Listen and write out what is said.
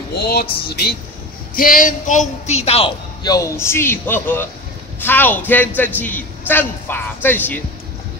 我子民，天公地道，有序和合，昊天正气，正法正行。